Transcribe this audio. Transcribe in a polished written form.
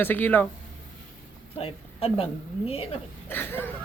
Sa kilo. Five. Anang ngin.